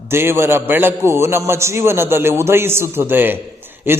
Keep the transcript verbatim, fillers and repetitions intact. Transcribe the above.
ದೇವರ ಬೆಳಕು ನಮ್ಮ ಜೀವನದಲ್ಲಿ ಉದಯಿಸುತ್ತದೆ.